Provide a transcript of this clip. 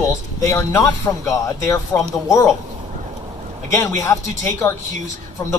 They are not from God, they are from the world. Again, we have to take our cues from the